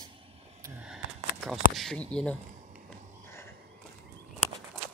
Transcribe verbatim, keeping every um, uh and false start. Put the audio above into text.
Across the street, you know.